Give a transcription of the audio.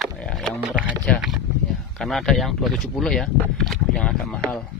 Ya, yang murah aja ya, karena ada yang 270 ya, yang agak mahal.